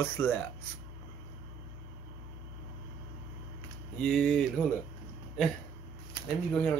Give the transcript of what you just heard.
Slaps. Yeah, hold up. Let me go ahead.